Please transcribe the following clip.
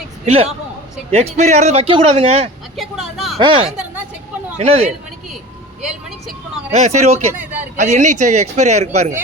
இல்லை, எக்ஸ்பைரி ஆகிறது வைக்கக்கூடாதுங்க. வைக்க கூடாதுதான். சாயந்தரம் தான் செக் பண்ணுவாங்க. என்னது? 7 மணிக்கு, 7 மணிக்கு செக் பண்ணுவாங்க. ஆ சரி, ஓகே. அது என்ன எக்ஸ்பைரி ஆயிருக்கு பாருங்க.